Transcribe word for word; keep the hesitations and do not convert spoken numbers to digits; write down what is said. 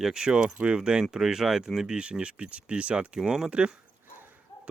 Якщо ви в день проїжджаєте не більше ніж п'ятдесят кілометрів,